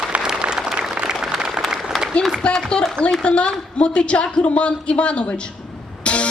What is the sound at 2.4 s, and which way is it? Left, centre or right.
A woman's voice, left.